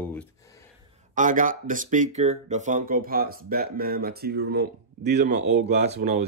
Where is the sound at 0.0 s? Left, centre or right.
Centre.